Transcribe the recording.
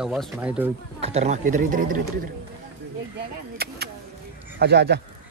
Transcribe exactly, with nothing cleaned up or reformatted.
आवाज सुनाई तो खतरनाक। इधर इधर इधर इधर इधर, आजा आजा।